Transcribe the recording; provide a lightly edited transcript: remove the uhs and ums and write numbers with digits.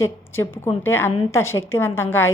చెప్పుకుంటే అంత శక్తివంతంగా.